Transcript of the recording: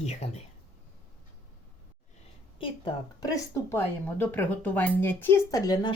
Поїхали! І так, приступаємо до приготування тіста для нашого.